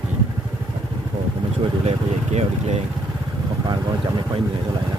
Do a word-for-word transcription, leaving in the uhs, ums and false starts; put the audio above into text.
นี่ครับพ่อก็มาช่วยดูแลพ่อใหญ่แก้วเด็กแรง พ่อปานก็จะไม่ค่อยเหนื่อยเท่าไหร่นะ